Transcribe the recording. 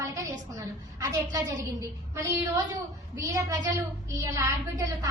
వాళ్ళకే చేసుకున్నారు. అది ఎట్లా జరిగింది? మళ్ళీ ఈ రోజు బీద ప్రజలు, ఈ ఆడబిడ్డలు.